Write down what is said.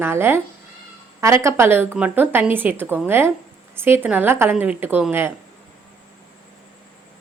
அரைக்கப் அளவுக்கு மட்டும் தண்ணி சேர்த்துக்கோங்க. சேர்த்து நல்லா கலந்து விட்டுக்கோங்க.